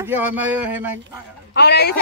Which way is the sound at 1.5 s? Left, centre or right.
Left.